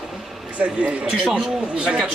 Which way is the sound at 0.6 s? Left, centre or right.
Right.